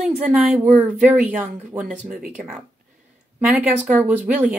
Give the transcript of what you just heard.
And I were very young when this movie came out. Madagascar was really